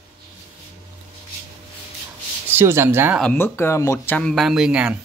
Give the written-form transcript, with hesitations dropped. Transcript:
Siêu giảm giá ở mức 130.000.